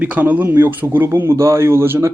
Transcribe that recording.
Bir kanalın mı yoksa grubun mu daha iyi olacağına.